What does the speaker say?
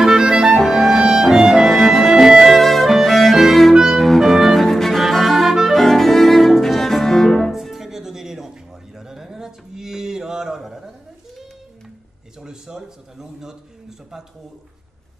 C'est très bien donné l'élan. Et sur le sol, sur ta longue note, ne sois pas trop.